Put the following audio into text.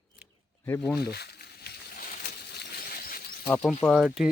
हे बोंड आपण.